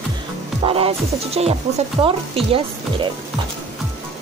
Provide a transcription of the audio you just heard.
Para su salchicha ya puse tortillas, miren.